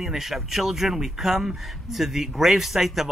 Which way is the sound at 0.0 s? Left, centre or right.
Centre.